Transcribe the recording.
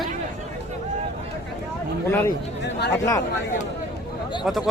ওনারই? আপনার কত?